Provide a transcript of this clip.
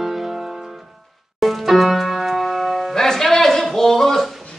Hvad skal vi have til frokost?